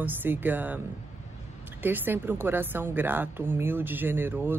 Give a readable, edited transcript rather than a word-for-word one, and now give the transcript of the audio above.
Consiga ter sempre um coração grato, humilde, generoso.